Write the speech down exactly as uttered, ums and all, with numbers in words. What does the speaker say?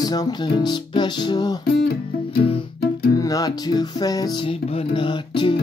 Something special, not too fancy, but not too.